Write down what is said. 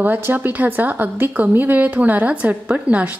गव्हाच्या पिठाचा अगदी कमी वेळेत होणारा झटपट नाश्ता.